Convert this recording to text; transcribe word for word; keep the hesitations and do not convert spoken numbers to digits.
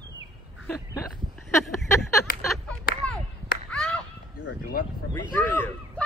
You're a glutton for We hear you.